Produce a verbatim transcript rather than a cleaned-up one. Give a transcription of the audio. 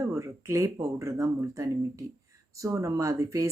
ஒரு clay powder தான் முல்தானி மிட்டி. So நம்ம அது ஃபேஸ்.